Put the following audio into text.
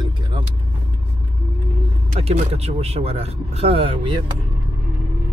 الكرام، كما كتشوفوا الشوارع خاوية.